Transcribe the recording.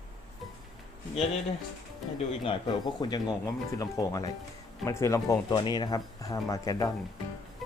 เดี๋ยวเดี๋ยวให้ดูอีกหน่อยเผื่อพวกคุณจะงงว่ามันคือลำโพงอะไร มันคือลำโพงตัวนี้นะครับ Harman Kardon.